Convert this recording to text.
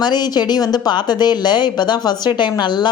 மாதிரி செடி வந்து பார்த்ததே இல்லை. இப்போ தான் ஃபஸ்ட்டு டைம் நல்லா.